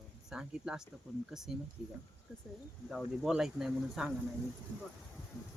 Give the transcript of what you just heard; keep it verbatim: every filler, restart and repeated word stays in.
सांगितलं असतं पण कसं आहे माहिती का? कसं आहे? जाऊ दे, बोलायचं नाही म्हणून सांगा नाही मी. बरं.